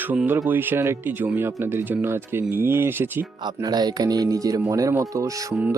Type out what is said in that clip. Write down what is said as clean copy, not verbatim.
সুন্দর পজিশনের একটি জমি আপনাদের জন্য আজকে নিয়ে এসেছি। আপনারা এখানে নিজের মনের মতো সুন্দর।